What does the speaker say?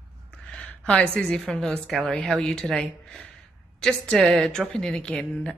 Hi, Susie from Lewis Gallery. How are you today? Just dropping in again.